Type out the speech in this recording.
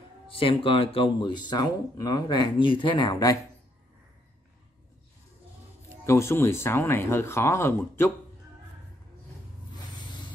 Xem coi câu 16 nó ra như thế nào đây. Câu số 16 này hơi khó hơn một chút.